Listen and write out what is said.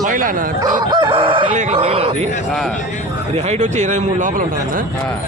మైలా అన్న, తెల్ల మైలా అది. ఇది హైట్ వచ్చి 23 లోపల ఉంటుంది అన్న.